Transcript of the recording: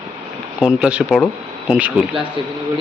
কোন ক্লাসে পড়ো, কোন স্কুল? ক্লাস 7-এ পড়ি।